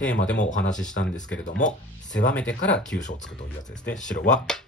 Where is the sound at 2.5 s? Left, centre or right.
Left.